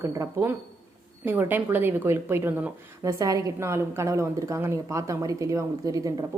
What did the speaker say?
இருக்குன்றப்போ நீங்கள் ஒரு டைம் குலதெய்வ கோயிலுக்கு போயிட்டு வந்துடணும். அந்த சாரீ கட்டின ஆளும் கனவுல வந்திருக்காங்க, நீங்கள் பார்த்த மாதிரி தெளிவாக உங்களுக்கு தெரியுதுன்றப்போ.